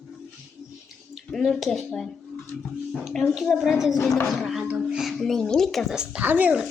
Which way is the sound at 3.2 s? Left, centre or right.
Centre.